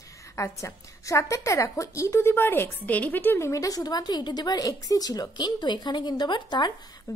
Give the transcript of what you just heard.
আচ্ছা, সাতেরটা দেখো, e to the power x, derivative লিমিটে শুধুমাত্র ই টু the পাওয়ার এক্সই ছিল, কিন্তু এখানে কিন্তু আবার তার